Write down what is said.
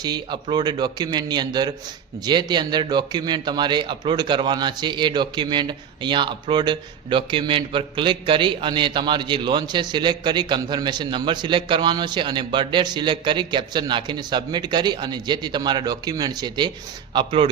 Upload ડોક્યુમેન્ટની અંદર જે તે અંદર ડોક્યુમેન્ટ તમારે અપલોડ કરવાના છે, એ ડોક્યુમેન્ટ અહીંયા અપલોડ ડોક્યુમેન્ટ પર ક્લિક કરી અને તમારી જે લોન છે સિલેક્ટ કરી, confirmation number select કરવાનો છે અને birth date select કરી, કેપ્ચા નાખીને સબમિટ કરી અને જેથી તમારા ડોક્યુમેન્ટ છે તે અપલોડ.